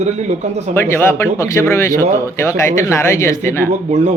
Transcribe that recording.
Generally लोकांचा समज असा पण जेव्हा आपण होतो की जेव्हा पक्षप्रवेश होतो, तेव्हा काहीतरी पक्षप्रवेश होतो, नाराजी असते ना. मैत्रीपूर्वक बोलणं.